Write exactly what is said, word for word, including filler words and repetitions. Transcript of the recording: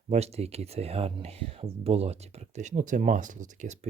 Бачите, який цей гарний в болоті практично. Ну, це масло таке.